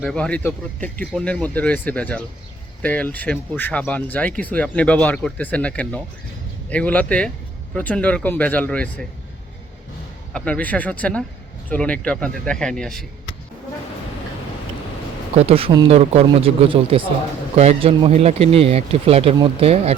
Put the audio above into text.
ব্যবহৃত প্রত্যেকটি পণ্যের মধ্যে রয়েছে ভেজাল। তেল, শ্যাম্পু, সাবান, যাই কিছুই আপনি ব্যবহার করতেছেন না কেন, এগুলাতে প্রচণ্ড রকম ভেজাল রয়েছে। আপনার বিশ্বাস হচ্ছে না? চলুন একটু আপনাদের দেখায় নিয়ে আসি। কত সুন্দর কর্মযোগ্য চলতেছে। কয়েকজন মহিলাকে নিয়ে একটি ফ্ল্যাটের মধ্যে।